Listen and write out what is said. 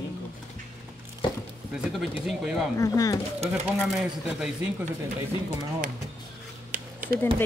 325 llevamos. Entonces póngame 75, 75 mejor.